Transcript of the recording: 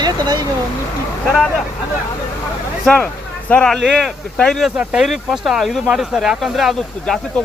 Sir, ಅದು sir, ಅಲ್ಲಿ tyre ಇದೆ ಸರ್. ಟೈರಿಗೆ ಫಸ್ಟ್ ಇದು ಮಾಡಿ ಸರ್, ಯಾಕಂದರೆ ಅದು ಜಾಸ್ತಿ.